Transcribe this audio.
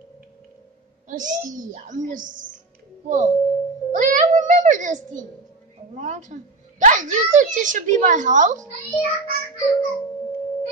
Let's see. I'm just... Whoa. Oh yeah, I remember this thing. A long time. Guys, do you think this should be my house?